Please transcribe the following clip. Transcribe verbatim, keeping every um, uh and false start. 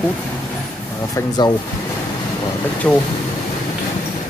Phút, phanh dầu của Tektro.